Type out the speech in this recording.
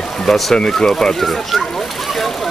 Baseny Kleopatry.